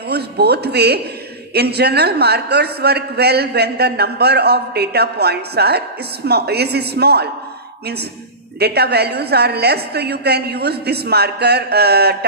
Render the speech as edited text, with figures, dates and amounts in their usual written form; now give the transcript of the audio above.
Use both way. In general, markers work well when the number of data points is small. Means data values are less, so you can use this marker.